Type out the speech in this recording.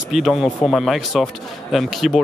Dongle for my Microsoft keyboard.